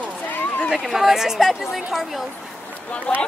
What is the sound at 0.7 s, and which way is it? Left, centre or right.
Speech, centre.